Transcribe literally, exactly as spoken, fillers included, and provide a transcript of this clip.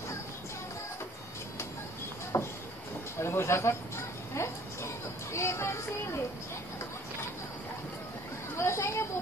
Ada mau zakat? Eh? Iya, main sini. Mulai saya.